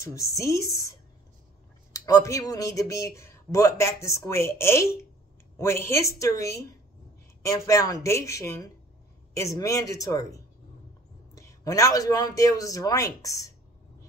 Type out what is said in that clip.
To cease, or people need to be brought back to square A, where history and foundation is mandatory. When I was growing up, there was ranks.